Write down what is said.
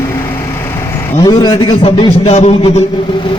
Ayur electrical sub ഡിവിഷന്റെ ആഭിമുഖ്യത്തിൽ.